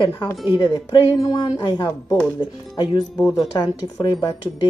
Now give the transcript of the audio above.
Can have either the plain one. I have both. I use both alternatively, but today.